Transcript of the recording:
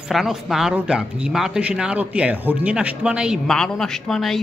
Franov národa. Vnímáte, že národ je hodně naštvaný, málo naštvaný?